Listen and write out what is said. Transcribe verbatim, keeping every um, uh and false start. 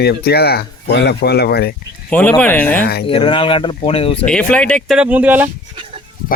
చెప్తే కదా, ఫోన్లో ఫోన్లో పని. ఫోన్లో పని. ఇరవై నాలుగు గంటలు ఫోన్ చూస్తాడు. ఏ ఫ్లైట్ ఎక్కుతాడో ముందుగాల?